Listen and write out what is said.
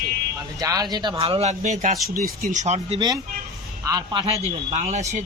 মানে যার যেটা ভালো লাগবে যার শুধু স্ক্রিনশট দিবেন আর পাঠিয়ে দিবেন। বাংলাদেশের।